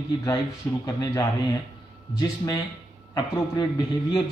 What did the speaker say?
की ड्राइव शुरू करने जा रहे हैं, जिसमें अप्रोप्रिएट बिहेवियर।